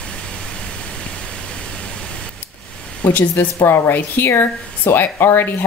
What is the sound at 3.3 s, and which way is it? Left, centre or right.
Speech, left.